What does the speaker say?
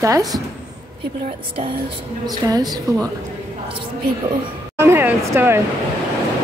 Stairs? People are at the stairs. Stairs for what? Just people. I'm here, stay away.